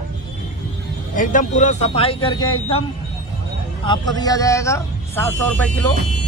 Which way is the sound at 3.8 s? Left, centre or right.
Centre.